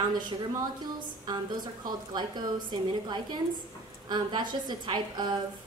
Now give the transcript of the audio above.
The sugar molecules, those are called glycosaminoglycans. That's just a type of